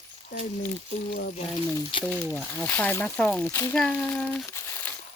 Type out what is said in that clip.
ได้หนึ่งตัวบอก ได้หนึ่งตัว เอาไฟมาส่องสิคะ